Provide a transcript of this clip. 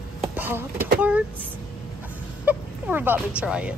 Pop-Tarts? We're about to try it.